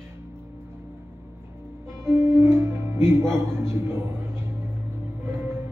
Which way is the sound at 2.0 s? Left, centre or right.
Right.